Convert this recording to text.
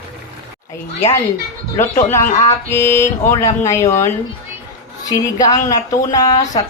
Ayan, luto na ang aking ulam ngayon. Sinigang na tuna sa